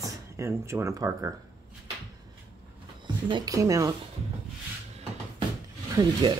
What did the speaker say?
And Joanna Parker. And that came out pretty good.